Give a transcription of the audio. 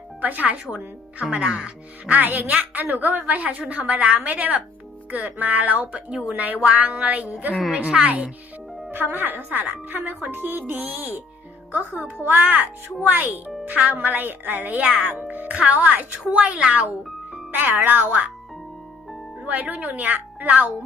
ประชาชนธรรมดา อ่ะอย่างเงี้ยอ่ะหนูก็เป็นประชาชนธรรมดาไม่ได้แบบเกิดมาแล้วอยู่ในวังอะไรอย่างงี้ก็คือไม่ใช่ พระมหากษัตริย์อะถ้าเป็นคนที่ดี ก็คือเพราะว่าช่วยทำอะไรหลายๆอย่าง เขาอะช่วยเรา แต่เราอะวัยรุ่นอยู่เนี้ยเรา